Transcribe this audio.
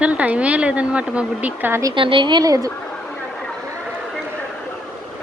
అసలు టైమే లేదనమాట మా బుడ్డి, ఖాళీగానే లేదు.